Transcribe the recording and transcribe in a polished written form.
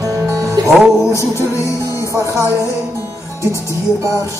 O zoete lief, waar ga je heen? Dit dierbaar.